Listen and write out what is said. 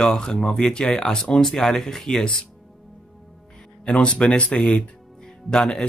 Uitdaging, maar weet jy, as ons die Heilige Gees in ons binneste het, dan is